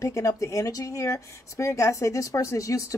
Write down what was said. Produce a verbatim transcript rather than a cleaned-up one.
Picking up the energy here. Spirit guide say this person is used to